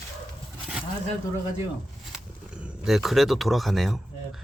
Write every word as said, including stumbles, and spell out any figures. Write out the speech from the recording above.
살살 돌아가죠? 네, 그래도 돌아가네요. 네.